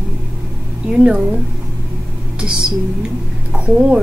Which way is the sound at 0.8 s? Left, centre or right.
Centre.